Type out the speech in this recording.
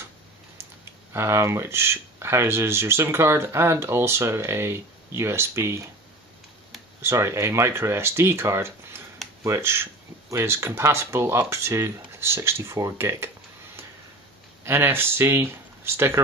which houses your SIM card and also a micro SD card, which is compatible up to 64 gig. NFC sticker.